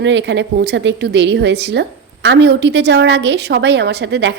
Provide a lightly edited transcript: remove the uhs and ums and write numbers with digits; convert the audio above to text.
এখানে পৌঁছাতে একটু দেরি হয়েছিল। আমি ওটিতে যাওয়ার আগে সবাই আমার সাথে দেখা।